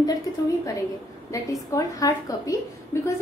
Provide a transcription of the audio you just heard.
Printer के through ही करेंगे। That is called hard copy because.